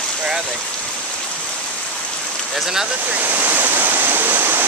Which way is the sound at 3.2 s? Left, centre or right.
Right.